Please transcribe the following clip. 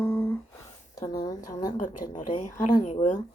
저는 장난감 채널의 하랑이고요.